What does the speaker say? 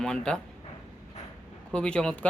মানটা খুবই চমৎকার।